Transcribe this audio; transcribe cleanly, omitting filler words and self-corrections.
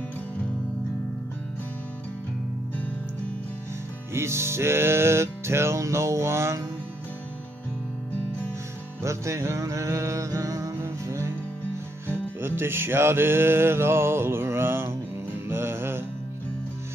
He said, tell no one, but they shouted all around us.